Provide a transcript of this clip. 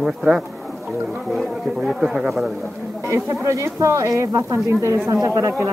Nuestra, el que este proyecto salga para adelante. Este proyecto es bastante interesante para que la